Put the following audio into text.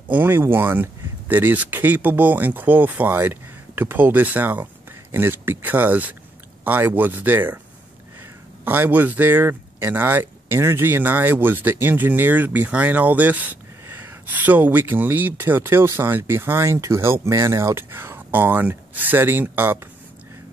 Only one that is capable and qualified to pull this out, and it's because I was there. I was there, and Energy and I was the engineers behind all this, so we can leave telltale signs behind to help man out on setting up.